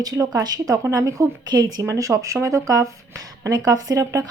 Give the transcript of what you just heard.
ছিল কাশি, তখন আমি খুব খেয়েছি, মানে সবসময় তো কাফ সিরাপটা।